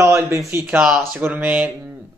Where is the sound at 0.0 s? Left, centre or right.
Right.